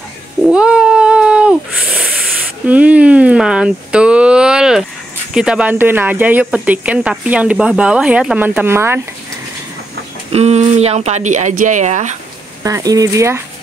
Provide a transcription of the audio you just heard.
Wow. Mantul. Kita bantuin aja yuk petikin, tapi yang di bawah-bawah ya teman-teman. Yang tadi aja ya. Nah, ini dia.